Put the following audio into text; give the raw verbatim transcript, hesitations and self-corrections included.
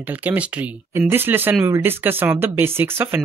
Chemistry. In this lesson, we will discuss some of the basics of